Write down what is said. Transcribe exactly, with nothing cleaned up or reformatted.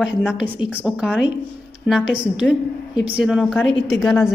واحد ناقص x au carré ناقص deux epsilon au carré est égal.